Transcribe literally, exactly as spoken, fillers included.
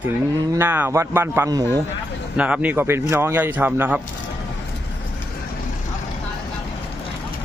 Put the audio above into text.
ถึงหน้าวัดบ้านปังหมู นะครับ นี่ก็เป็นพี่น้องญาติธรรมนะครับ